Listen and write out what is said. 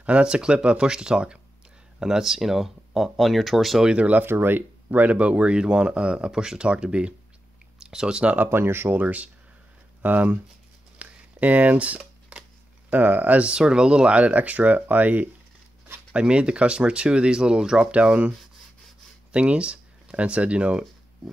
And that's to clip a push to talk. And that's, you know, on your torso, either left or right, right about where you'd want a push to talk to be. So it's not up on your shoulders. And as sort of a little added extra, I made the customer two of these little drop down thingies and said, you know,